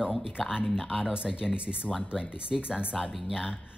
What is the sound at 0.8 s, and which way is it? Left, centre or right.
Speech, centre.